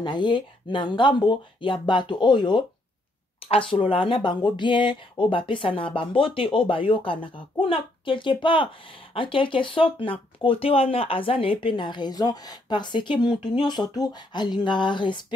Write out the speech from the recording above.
Na ye na ngambo ya bato oyo asololaka na bango bien, oyo bapesana bambote, oyo bayokanaka kuna. Quelque part, en quelque sorte, na côté wana aza na ye mpe na raison, parce que mutu nyonso tu alingaka respect.